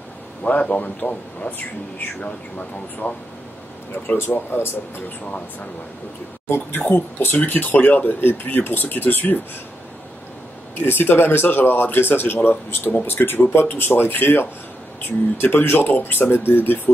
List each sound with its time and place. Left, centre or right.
0.4 s speech: left
4.3 s speech: left
6.9 s speech: left
10.8 s speech: left